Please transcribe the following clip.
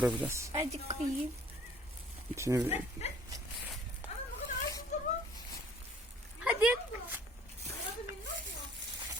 Biraz. Hadi koyayım. İçine bir Hadi.